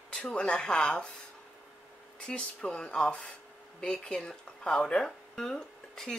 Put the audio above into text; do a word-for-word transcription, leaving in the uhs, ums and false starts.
Two and a half teaspoon of baking powder, two teaspoons.